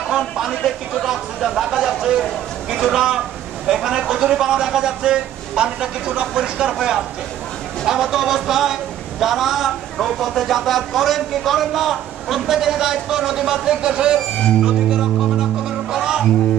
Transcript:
এখন পানিতে কিছুটা অক্সিজেন দেখা যাচ্ছে, কিছুটা এখানে কচুরিপানা দেখা যাচ্ছে, পানিটা কিছুটা পরিষ্কার হয়ে আসছে। এমত অবস্থায় যারা নৌপথে যাতায়াত করেন কি করেন না, প্রত্যেকেরই দায়িত্ব নদীমাতৃক দেশের নদীকে রক্ষণাবেক্ষণ করা।